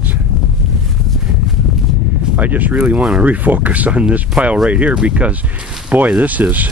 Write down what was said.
I just really want to refocus on this pile right here because, boy, this is